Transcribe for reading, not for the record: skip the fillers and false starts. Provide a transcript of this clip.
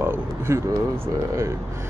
You know what I'm saying? Hey.